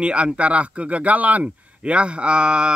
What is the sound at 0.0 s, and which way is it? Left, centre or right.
Speech, right.